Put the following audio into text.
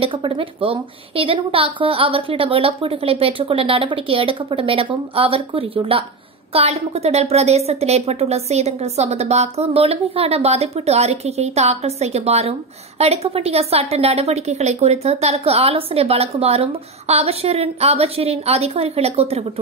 எடுக்கப்படும் எனவும் இதனூடாக அவர்களிடம் இழப்பீடுகளை பெற்றுக்கொள்ள நடவடிக்கை எடுக்கப்படும் எனவும் அவர் கூறியுள்ளார். காலிமுகத்திடல் பிரதேசத்தில் ஏற்பட்டுள்ள சேதங்கள் சம்பந்தமாக முழுமையான மதிப்பீட்டு அறிக்கையை தாக்கல் செய்யுமாறும் எடுக்க வேண்டிய சட்ட நடவடிக்கைகளை குறித்து தனக்கு ஆலோசனை வழங்குமாறும் அமைச்சரின் அதிகாரிகளுக்கு உத்தரவிட்டுள்ளார்.